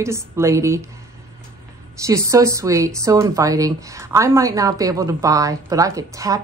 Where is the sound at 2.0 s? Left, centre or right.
Centre.